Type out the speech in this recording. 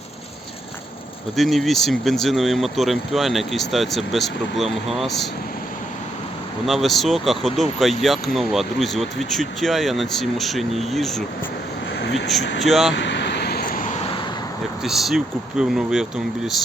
1,8 бензиновий мотор MPI, на який ставиться без проблем газ. Вона висока, ходовка як нова. Друзі, от відчуття, я на цій машині їжджу. Відчуття, як ти сів, купив новий автомобіль.